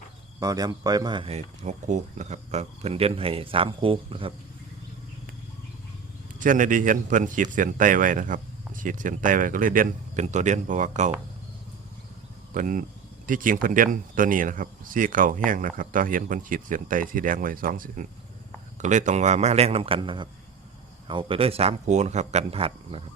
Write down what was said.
เบาแหลมปล่อยมาให้หกคู่นะครับเพิ่นเด่นให้สามคู่นะครับ เส้นในดีเห็นเพิ่นขีดเส้นใต้ไว้นะครับ ขีดเส้นใต้ไว้ก็เลยเด่นเป็นตัวเด่นเพราะว่าเก้า เพิ่นที่จริงเพิ่นเด่นตัวนี้นะครับซี่เก่าแห้งนะครับแต่เห็นเพิ่นขีดเส้นใต้สีแดงไว้สองเส้น ก็เลยต้องว่ามาแรงน้ำกันนะครับ เอาไปเลยสามคู่นะครับกันผัดนะครับ